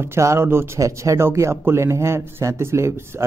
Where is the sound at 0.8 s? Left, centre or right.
Right.